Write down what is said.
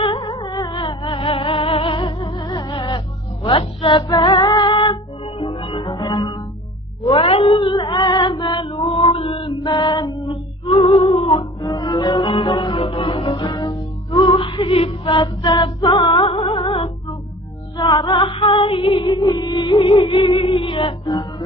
والشباب والأمل المنشور توحي فتبعث شعر حي.